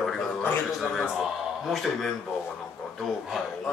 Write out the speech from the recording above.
ありがとうございます。うちのメンバー。もう一人メンバーがなんか同期の。